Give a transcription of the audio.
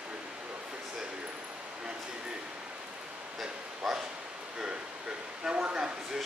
Fix that ear. You're on TV. Okay, watch. Good, good. Now work on position.